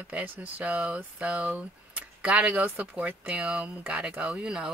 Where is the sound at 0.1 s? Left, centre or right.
Right.